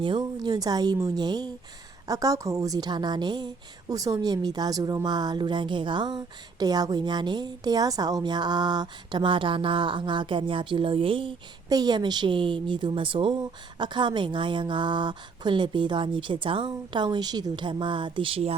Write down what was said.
မြို့ညွှန်ကြားရေးမှူးငိမ့်အကောက်ခွန်ဦးစီးဌာနနှင့်ဦးစိုးမြင့်မိသားစုတို့မှလှူဒါန်းခဲ့ကာတရားခွေများနှင့်တရားစာအုပ်များအားဓမ္မဒါနအငှားကပ်များပြုလုပ်၍ပိတ်ရက်မရှိမည်သူမဆိုအခမဲ့ငှားရမ်းကာဖွင့်လှစ်ပေးသွားမည်ဖြစ်ကြောင်းတာဝန်ရှိသူထံမှသိရှိရ။